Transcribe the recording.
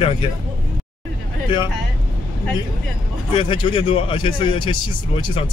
两天。对啊，才9点多。对啊，才9点多，而且希斯罗机场。